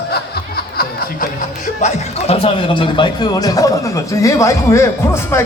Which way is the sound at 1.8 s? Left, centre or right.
Left.